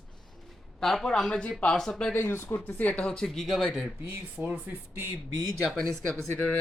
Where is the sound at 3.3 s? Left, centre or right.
Centre.